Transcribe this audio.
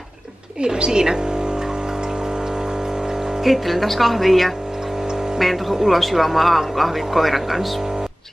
Eipä siinä. Keittelen tässä kahvia ja menen tuohon ulos juomaan aamukahvit koiran kanssa.